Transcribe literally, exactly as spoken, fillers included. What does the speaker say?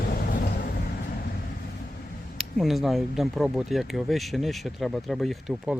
Ну, не знаю, будемо пробувати, як його вище, нижче треба. Треба їхати в поле.